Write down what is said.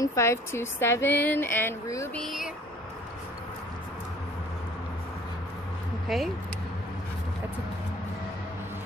527 and Ruby. Okay. That's.